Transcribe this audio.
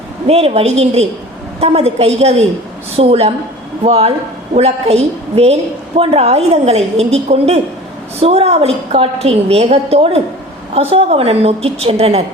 வேறு வழியின்றி தமது கைகளில் சூலம், வாள், உலக்கை, வேல் போன்ற ஆயுதங்களை ஏந்தி கொண்டு சூறாவளி காற்றின் வேகத்தோடு அசோகவனம் நோக்கிச் சென்றனர்.